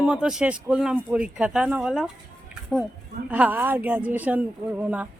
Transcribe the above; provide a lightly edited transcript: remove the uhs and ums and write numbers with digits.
মতো শেষ করলাম পরীক্ষা, তা না বলো? আর গ্র্যাজুয়েশন করবো না।